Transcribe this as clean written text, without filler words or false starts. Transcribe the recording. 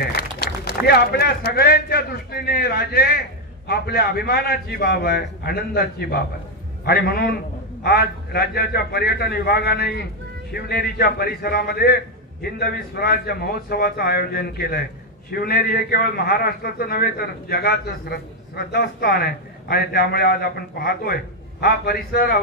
ही आपल्या सगळ्यांच्या दृष्टीने राजे आपल्या अभिमानाची बाब आहे, आनंदाची बाब आहे. आणि म्हणून आज राज्याच्या पर्यटन विभागाने शिवनेरीच्या परिसरामध्ये हिंदवी स्वराज्य महोत्सवाचं आयोजन केलंय. शिवनेरी हे केवळ महाराष्ट्राचं नव्हे तर जगाचं श्रद्धास्थान आहे आणि त्यामुळे आज आपण पाहतोय हा परिसर.